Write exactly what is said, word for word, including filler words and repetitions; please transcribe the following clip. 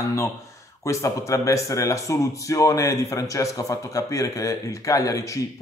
Questa potrebbe essere la soluzione. Di Francesco ha fatto capire che il Cagliari ci